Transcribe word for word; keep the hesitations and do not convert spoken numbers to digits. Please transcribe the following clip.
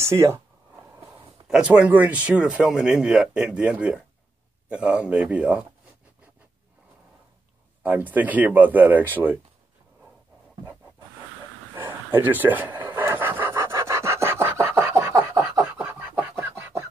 See ya. That's why I'm going to shoot a film in India at the end of the year. Uh, maybe, yeah. I'm thinking about that, actually. I just said...